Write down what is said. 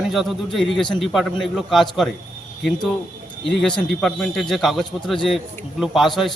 যতদূর যে irrigation department এগুলো কাজ করে, কিন্তু ইরিগেশন ডিপার্টমেন্টের যে কাগজপত্র যেগুলো পাস হয়।